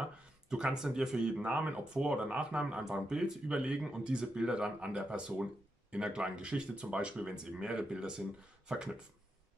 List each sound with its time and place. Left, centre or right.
0.0 s a sound: centre
0.8 s speech: centre; by 1.8 s right
2.0 s speech: centre